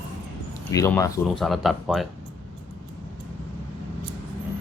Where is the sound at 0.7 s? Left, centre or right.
Centre.